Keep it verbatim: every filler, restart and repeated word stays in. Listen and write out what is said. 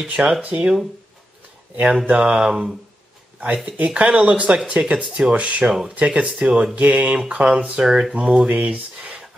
Reach out to you, and um, I th- it kind of looks like tickets to a show, tickets to a game, concert, movies.